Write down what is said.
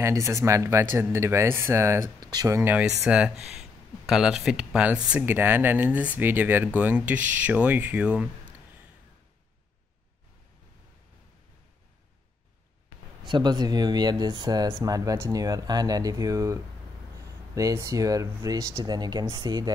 And it's a smartwatch. The device showing now is ColorFit Pulse Grand, and in this video we are going to show you. Suppose if you wear this smartwatch in your hand and if you raise your wrist, then you can see